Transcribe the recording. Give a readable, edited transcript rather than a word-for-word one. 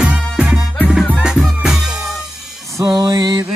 Soy.